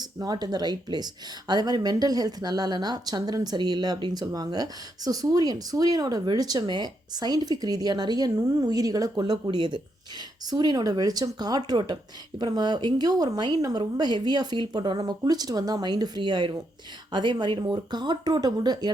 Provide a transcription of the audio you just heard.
Not in the right place. அதே மாதிரி mental health நல்லா இல்லைன்னா சந்திரன் சரியில்லை அப்படின்னு சொல்லுவாங்க. ஸோ சூரியனோட வெளிச்சமே சயின்டிஃபிக் ரீதியாக நிறைய நுண் உயிரிகளை கொல்லக்கூடியது. சூரியனோட வெளிச்சம், காற்றோட்டம். இப்போ நம்ம எங்கேயோ ஒரு மைண்ட் நம்ம ரொம்ப ஹெவியாக ஃபீல் பண்ணுறோம், நம்ம குளிச்சுட்டு வந்தால் மைண்டு ஃப்ரீ ஆகிடுவோம். அதே மாதிரி நம்ம ஒரு காற்றோட்டம்.